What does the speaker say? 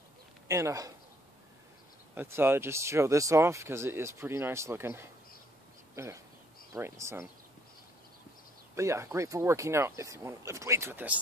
And let's just show this off because it is pretty nice looking. Ugh, bright in the sun. But yeah, great for working out if you want to lift weights with this.